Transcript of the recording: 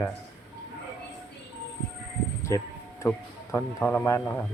เจ็บทุกข์ทนทรมานเนาะครับ